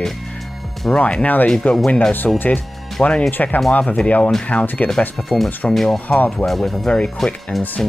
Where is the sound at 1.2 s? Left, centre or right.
Left.